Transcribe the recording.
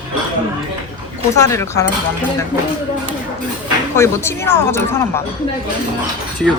고사리를 갈아서 만든 데고. 거기 뭐 TV 나와가지고 사람 많아. 튀겨.